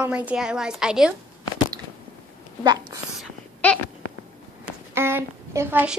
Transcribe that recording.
All my DIYs I do. That's it. And if I should.